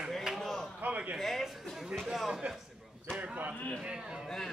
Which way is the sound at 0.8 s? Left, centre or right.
Right.